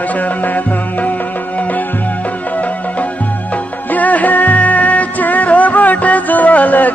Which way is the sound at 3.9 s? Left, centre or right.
Left.